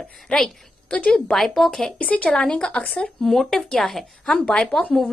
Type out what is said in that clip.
Right. तो जो बाइपॉक है इसे चलाने का अक्सर मोटिव क्या है, हम बाइपॉक मूवमेंट।